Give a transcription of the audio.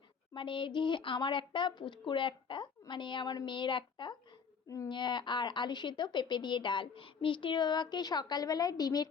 মানে যে আমার একটা, পুচকুর একটা, মানে আমার মেয়ের একটা, আর আলু সেদ্ধ পেঁপে দিয়ে ডাল। মিষ্টির বাবাকে সকালবেলায় ডিমের।